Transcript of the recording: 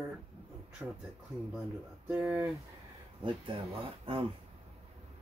Turn up that clean blend about there. I like that a lot.